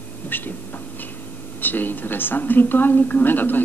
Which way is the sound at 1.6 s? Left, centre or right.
Left.